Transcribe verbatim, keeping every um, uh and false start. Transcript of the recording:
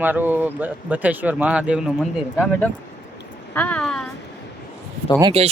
મારું બ- બથેશ્વર મહાદેવનું મંદિર કા મેડમ? હા. તો હું કહીશ.